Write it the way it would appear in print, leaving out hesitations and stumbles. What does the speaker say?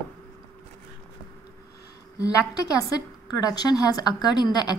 Lactic acid production has occurred in the